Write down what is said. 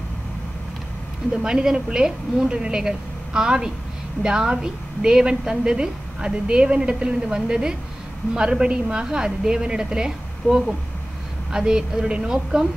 இந்த மனிதனுக்குள்ளே மூன்று நிலைகள். ஆவி, இந்த ஆவி தேவன் தந்தது, அது தேவனிடத்திலிருந்து வந்தது, மறுபடியுமாக அது தேவனிடத்துல போகும். அது அதனுடைய நோக்கம்.